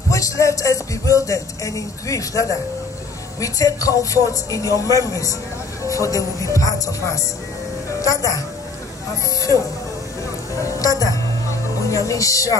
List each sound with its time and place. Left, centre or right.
0.1 s music: left
3.3 s a woman's voice: left
10.8 s a woman's voice: left